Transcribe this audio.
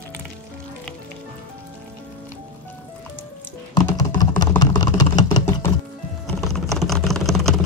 (no speech)